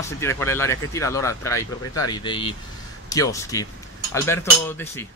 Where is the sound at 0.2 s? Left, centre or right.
Centre.